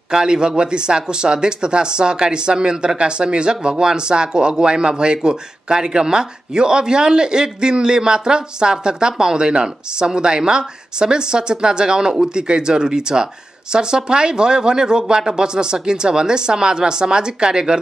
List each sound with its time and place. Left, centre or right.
0.1 s speech: centre